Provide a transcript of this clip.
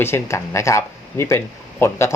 เช่นกันนะครับ นี่เป็นผลกระทบ